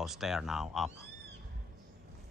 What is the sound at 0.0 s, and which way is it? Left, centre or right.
Speech, centre.